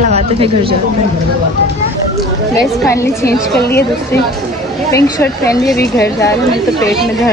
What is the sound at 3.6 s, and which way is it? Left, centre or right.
Speech, left.